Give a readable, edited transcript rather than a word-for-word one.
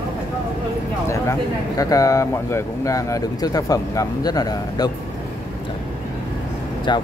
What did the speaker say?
Đẹp lắm. Mọi người cũng đang đứng trước tác phẩm ngắm rất là đông. Chào.